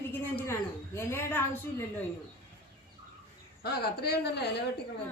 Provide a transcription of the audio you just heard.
ഇരിക്കുന്ന എന്തിനാണ്? ഇലയുടെ ആവശ്യമില്ലല്ലോ ഇതിന്. ആ കത്രിക ഉണ്ടല്ലോ, ഇല വെട്ടിക്കളയാ.